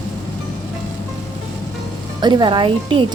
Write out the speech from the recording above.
ഒരു വെറൈറ്റി.